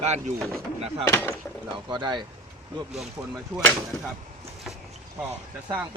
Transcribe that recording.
บ้านอยู่นะครับ เราก็ได้รวบรวมคนมาช่วยนะครับ ก็จะสร้าง